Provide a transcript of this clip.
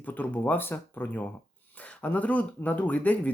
Потурбувався про нього. А на другий день.